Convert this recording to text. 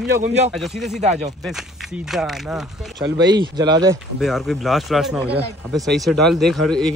घूम जाओ, घूम जाओ, आ जाओ, सीधे सीधा आ जाओ, बस सीधा आना। चल भाई जला दे। अबे यार कोई ब्लास्ट फ्लास्ट ना हो जाए। अबे सही से डाल, देख हर एक।